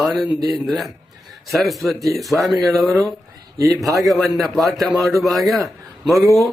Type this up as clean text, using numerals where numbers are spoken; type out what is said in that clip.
ಆನಂದೇಂದ್ರ ಸರಸ್ವತಿ ಸ್ವಾಮಿಗಳವರು ಈ ಭಾಗವನ್ನು ಪಾಠ ಮಾಡುವಾಗ, ಮಗು.